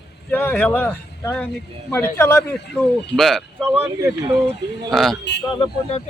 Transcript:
त्या ह्याला काय आणि मडक्याला भेटलो. चव्हाण भेटलो. काल पुण्यात.